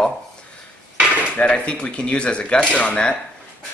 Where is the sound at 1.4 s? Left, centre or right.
Left.